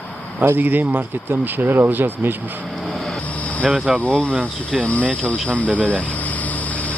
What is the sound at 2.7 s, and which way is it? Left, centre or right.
Vehicle, centre.